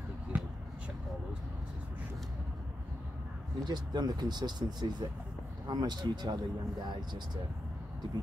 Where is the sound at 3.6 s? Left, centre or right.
Right.